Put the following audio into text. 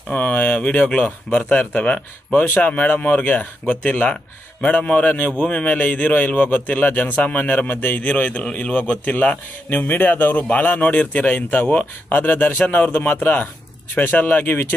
ವಿಡಿಯೋಗಳು ಬರ್ತಾ ಇರ್ತವೆ. ಬಹುಶಃ ಮೇಡಮ್ ಅವ್ರಿಗೆ ಗೊತ್ತಿಲ್ಲ. ಮೇಡಮ್ ಅವರೇ, ನೀವು ಭೂಮಿ ಮೇಲೆ ಇದ್ದೀರೋ ಇಲ್ವೋ ಗೊತ್ತಿಲ್ಲ, ಜನಸಾಮಾನ್ಯರ ಮಧ್ಯೆ ಇದ್ದೀರೋ ಇಲ್ವೋ ಗೊತ್ತಿಲ್ಲ. ನೀವು ಮೀಡಿಯಾದವರು ಭಾಳ ನೋಡಿರ್ತೀರ ಇಂಥವು. ಆದರೆ ದರ್ಶನ್ ಅವ್ರದ್ದು ಮಾತ್ರ ಸ್ಪೆಷಲ್ಲಾಗಿ ವಿಚಿತ್ರ.